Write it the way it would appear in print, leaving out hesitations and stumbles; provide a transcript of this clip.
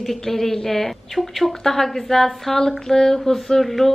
Sevdikleriyle çok çok daha güzel, sağlıklı, huzurlu.